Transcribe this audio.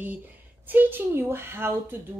Teaching you how to do